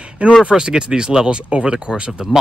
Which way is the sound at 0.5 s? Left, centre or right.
Right.